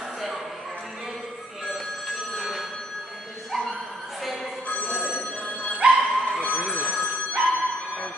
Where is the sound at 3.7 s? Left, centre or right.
Centre.